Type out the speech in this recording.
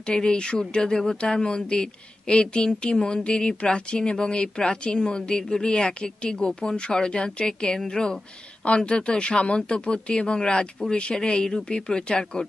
এই সূর্য দেবতার মন্দির। এই তিনটি মন্দিরই প্রাচীন এবং এই প্রাচীন মন্দিরগুলি এক একটি গোপন ষড়যন্ত্রের কেন্দ্র। অন্তত সামন্তপতি এবং রাজপুরুষেরা এইরূপই প্রচার করত।